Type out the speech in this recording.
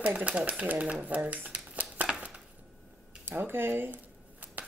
Page of Cups here in the reverse. Okay.